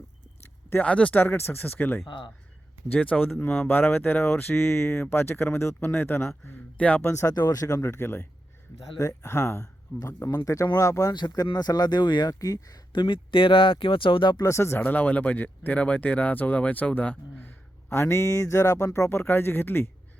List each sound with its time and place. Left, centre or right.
0.8 s speech: centre
1.2 s speech: left
2.9 s speech: centre
6.4 s speech: left
7.0 s speech: left
7.3 s speech: left
11.1 s speech: left
14.4 s speech: left
14.8 s speech: left